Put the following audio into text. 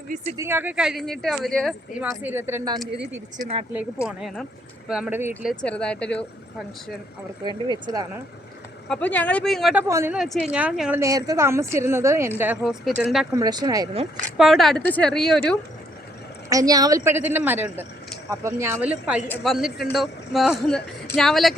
Visiting ഒക്കെ കഴിഞ്ഞിട്ട് അവർ ഈ മാസം 22-ാം തീയതി തിരിച്ച് നാട്ടിലേക്ക് പോണേണ്. അപ്പോൾ നമ്മുടെ വീട്ടിൽ ചെറുതായിട്ടൊരു ഫങ്ഷൻ അവർക്ക് വേണ്ടി വെച്ചതാണ്. അപ്പോൾ ഞങ്ങളിപ്പോൾ ഇങ്ങോട്ടാണ് പോകുന്നതെന്ന് വെച്ച് കഴിഞ്ഞാൽ, ഞങ്ങൾ നേരത്തെ താമസിച്ചിരുന്നത് എന്റെ ഹോസ്പിറ്റലിന്റെ അക്കോമഡേഷൻ ആയിരുന്നു. അപ്പോൾ അവിടെ അടുത്ത് ചെറിയൊരു ഞാവൽപ്പഴത്തിന്റെ മരമുണ്ട്. അപ്പം ഞാവൽ വന്നിട്ടുണ്ടോ, ഞാവലൊക്കെ.